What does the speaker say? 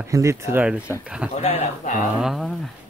Hindi try saka. 아.